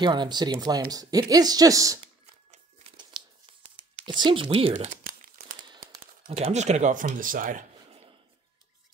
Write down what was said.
Here on Obsidian Flames. It is just... It seems weird. Okay, I'm just going to go up from this side.